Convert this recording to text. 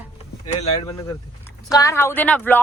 ए, light बंद करते. Car how दे ना. व्लॉग.